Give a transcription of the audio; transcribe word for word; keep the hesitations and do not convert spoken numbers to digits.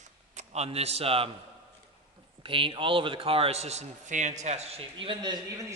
On this um, paint all over the car. It's just in fantastic shape. Even the even these.